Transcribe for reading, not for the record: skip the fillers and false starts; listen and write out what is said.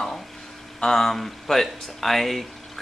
But I